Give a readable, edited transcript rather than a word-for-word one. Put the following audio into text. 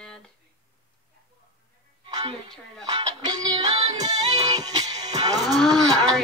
I'm gonna turn it up. Alright.